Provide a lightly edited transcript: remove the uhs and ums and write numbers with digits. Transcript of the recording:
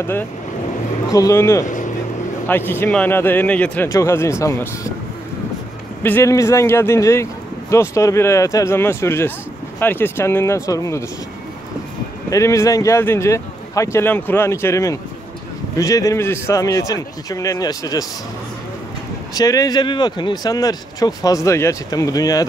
Kulluğunu hakiki manada yerine getiren çok az insan var. Biz elimizden geldiğince dosdoğru bir hayatı her zaman süreceğiz. Herkes kendinden sorumludur. Elimizden geldiğince Hak kelam Kur'an-ı Kerim'in, yüce dinimiz İslamiyet'in hükümlerini yaşayacağız. Çevrenize bir bakın. İnsanlar çok fazla gerçekten bu dünyada.